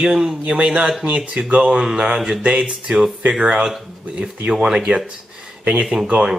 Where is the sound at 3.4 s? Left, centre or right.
Right.